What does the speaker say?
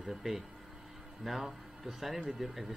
Razorpay. Now to sign in with your existing